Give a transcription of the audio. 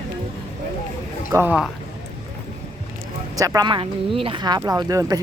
ก็ จะประมาณนี้นะครับ เราเดินไป